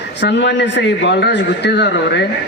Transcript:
ಸನ್ಮಾನ್ಯ ಶ್ರೀ ಬಾಲರಾಜ್ ಗುತ್ತೇದಾರ್ ಅವರೇ.